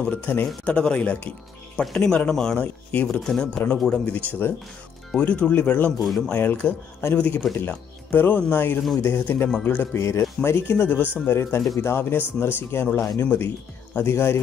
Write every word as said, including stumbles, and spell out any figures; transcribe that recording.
വൃദ്ധനെ തടവറയിലാക്കി. പട്ടിണി മരണമാണ് ഈ വൃദ്ധന് ഭരണകൂടം വിധിച്ചത്. ഒരു തുള്ളി വെള്ളം പോലും അയാൾക്ക് അനുവദിക്കപ്പെട്ടില്ല. പെറോ എന്നായിരുന്നു ഇദ്ദേഹത്തിന്റെ മകളുടെ പേര്. മരിക്കുന്ന ദിവസം വരെ തന്റെ പിതാവിനെ സന്ദർശിക്കാനുള്ള അനുമതി അധികാരികൾ